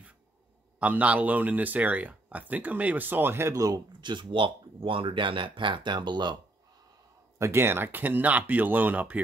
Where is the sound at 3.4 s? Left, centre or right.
Right.